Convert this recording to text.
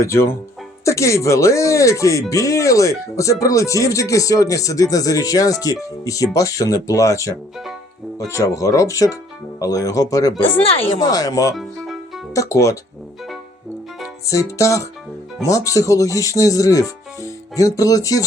Лебедю. Такий великий, білий, оце прилетів тільки сьогодні, сидить на Зарічанській і хіба що не плаче. Почав горобчик, але його перебили. Знаємо. Знаємо. Так от, цей птах мав психологічний зрив. Він прилетів.